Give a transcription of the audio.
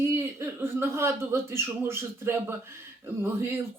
І нагадувати, що, може, треба могилку.